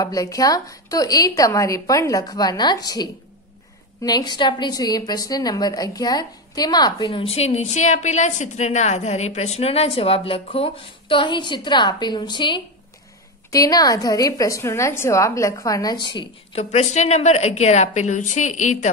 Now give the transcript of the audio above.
લખ્યા, તો એ તમારે પણ લખવાના છે. નેક્સ્ટ આપણે જોઈએ પ્રશ્ન નંબર 11. તેમાં આપેલું છે, નીચે આપેલા ચિત્રના આધારે પ્રશ્નોના જવાબ લખો. તો અહીં ચિત્ર આપેલું છે, તેના આધારે પ્રશ્નોના જવાબ લખવાના છે. તો પ્રશ્ન નંબર 11 આપેલું છે, એ.